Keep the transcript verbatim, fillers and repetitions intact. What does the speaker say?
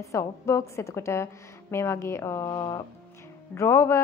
Soap box, එතකොට මේ වගේ ඩ්‍රෝවර්.